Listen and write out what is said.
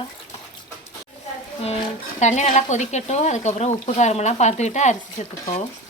தண்ணி நல்லா கொதிக்கட்டும். அதுக்கப்புறம் உப்பு காரமெல்லாம் பார்த்துக்கிட்டு அரிசி சேர்த்துப்போம்.